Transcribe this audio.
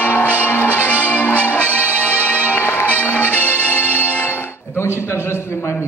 Это очень торжественный момент.